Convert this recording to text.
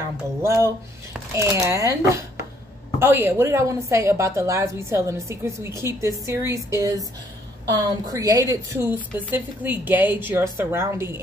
Down below. And oh yeah, what did I want to say about the lies we tell and the secrets we keep? This series is created to specifically gauge your surrounding.